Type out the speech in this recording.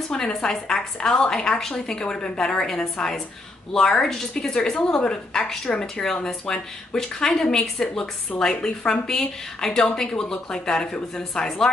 This one in a size XL. I actually think it would have been better in a size large, just because there is a little bit of extra material in this one, which kind of makes it look slightly frumpy. I don't think it would look like that if it was in a size large.